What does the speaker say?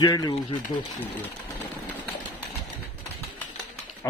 Неделю уже дождь идет.